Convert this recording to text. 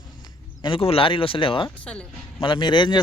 ఎందుకు లారీలు వస్తలేవా? వస్తలేవు. మళ్ళీ మీరు ఏం చేస్తారు?